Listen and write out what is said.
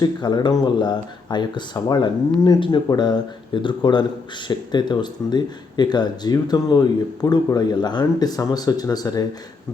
కలగడం వల్ల ఆ యొక్క సవాళ్ళన్నింటినీ కూడా ఎదుర్కోవడానికి శక్తి అయితే వస్తుంది. ఇక జీవితంలో ఎప్పుడూ కూడా ఎలాంటి సమస్య వచ్చినా సరే.